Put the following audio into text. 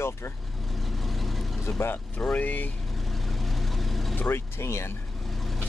Filter is about 310.